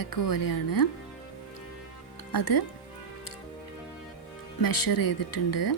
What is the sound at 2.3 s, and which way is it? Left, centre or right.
Speech, left.